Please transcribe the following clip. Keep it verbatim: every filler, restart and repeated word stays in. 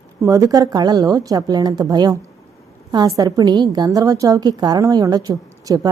మధుకర్ కళ్ళల్లో చెప్పలేనంత భయం. ఆ సర్పిణి గంధర్వ చావుకి కారణమై ఉండొచ్చు చెప్పాడు.